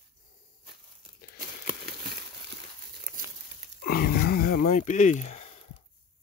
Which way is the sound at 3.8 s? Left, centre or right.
Left.